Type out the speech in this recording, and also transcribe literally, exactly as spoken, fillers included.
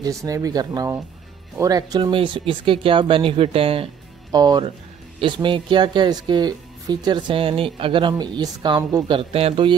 जिसने भी करना हो। और एक्चुअल में इस, इसके क्या बेनिफिट हैं और इसमें क्या क्या इसके फीचर्स हैं, यानी अगर हम इस काम को करते हैं तो ये।